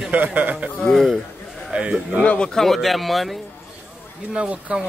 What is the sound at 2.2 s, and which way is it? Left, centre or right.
Speech, left.